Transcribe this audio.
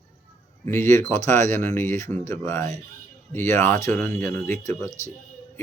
নিজের কথা যেন নিজে শুনতে পায়, নিজের আচরণ যেন দেখতে পাচ্ছে।